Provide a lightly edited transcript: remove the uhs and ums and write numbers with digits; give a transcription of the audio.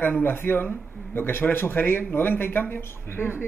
Granulación, lo que suele sugerir, ¿no ven que hay cambios? Sí.